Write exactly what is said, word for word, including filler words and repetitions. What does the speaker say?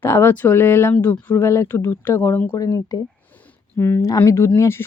তা আবার চলে এলাম দুপুরবেলা একটু দুধটা গরম করে নিতে। আমি দুধ নিয়ে আসি।